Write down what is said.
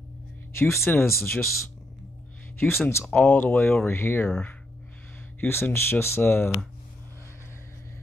Houston's all the way over here. Houston's just.